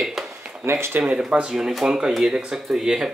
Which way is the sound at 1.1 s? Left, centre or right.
Centre.